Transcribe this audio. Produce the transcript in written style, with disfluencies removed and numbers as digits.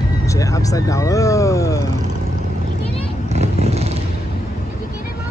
Chế upside down.